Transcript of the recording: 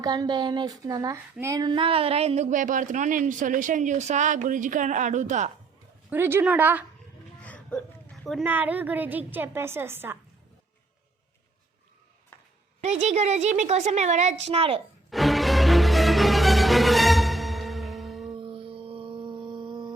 కానీ భయం వేస్తుందన్నా. నేనున్నా కదరా, ఎందుకు భయపడుతున్నావు? నేను సొల్యూషన్ చూస్తా, గురుజీకి అడుగుతా. గురుజీ ఉన్నాడా? ఉన్నాడు, గురూజీకి చెప్పేసి వస్తా. గురూజీ, గురూజీ, మీకోసం ఎవరో వచ్చినారు.